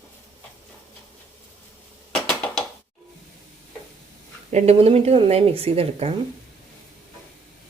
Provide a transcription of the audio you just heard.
2-3 minute നന്നായി mix ചെയ്തെടുക്കാം.